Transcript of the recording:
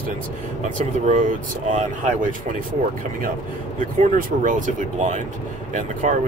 On some of the roads on Highway 24 coming up. The corners were relatively blind, and the car